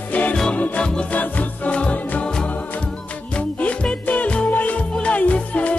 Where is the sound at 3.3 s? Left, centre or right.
Left.